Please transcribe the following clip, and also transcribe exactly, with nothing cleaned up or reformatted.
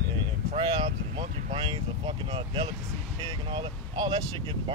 And, and crabs and monkey brains and fucking uh, delicacy pig and all that. All that shit gets burned.